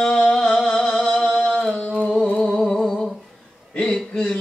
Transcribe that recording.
एक।